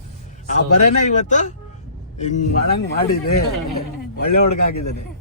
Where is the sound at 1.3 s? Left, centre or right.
Left.